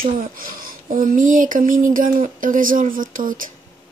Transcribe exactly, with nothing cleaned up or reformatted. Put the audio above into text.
o mie, că minigun rezolvă tot.